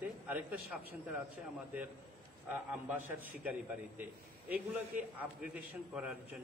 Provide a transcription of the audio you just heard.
আরেকটা sub centre আছে আমাদের আমবাসার শিকারি বাড়িতে। এগুলোকে আপগ্রেডেশন করার জন্য।